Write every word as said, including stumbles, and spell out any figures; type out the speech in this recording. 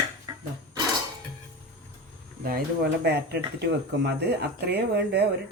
ഇതാ ഇതുപോലെ ബാറ്റർ എടുത്തിട്ട് വെക്കും. അത് അത്രയേ വേണ്ട ഒരു.